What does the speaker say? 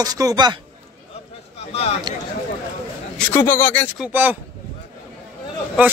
Skugipa. Skugipako aken, skugipao.